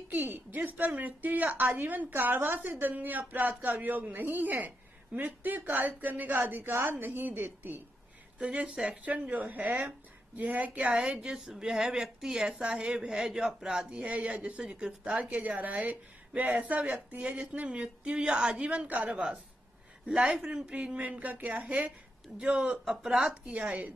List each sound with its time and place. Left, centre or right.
0.1 s a woman's voice: right
8.4 s a woman's voice: centre
9.0 s a woman's voice: right
10.9 s a woman's voice: centre
15.2 s a woman's voice: right
17.4 s a woman's voice: right
20.1 s a woman's voice: centre
21.2 s a woman's voice: right
22.4 s a woman's voice: centre
23.3 s a woman's voice: right